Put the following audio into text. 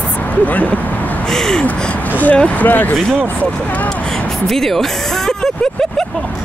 Jā. Video or foto? Video.